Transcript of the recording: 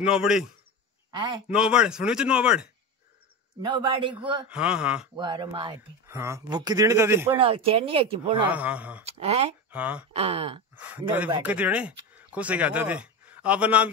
नौबड़ी। नौबड़ सुनी तो नौबड़। नौबाड़ी को। हाँ हाँ। वार माटी। हाँ बुक्की देनी दादी। पण केनी है कि पण। हाँ हाँ हाँ। हैं? हाँ। हाँ। दादी बुक्की देनी। खुश है क्या दादी? आपका नाम?